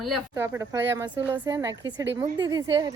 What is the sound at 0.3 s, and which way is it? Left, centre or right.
A woman's voice, centre.